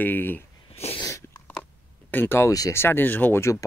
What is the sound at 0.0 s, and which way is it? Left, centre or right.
Speech, left.